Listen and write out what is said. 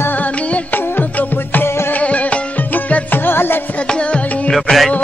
پروپرائيٽر.